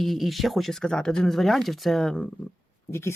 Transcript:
І ще хочу сказати, один із варіантів — це якісь.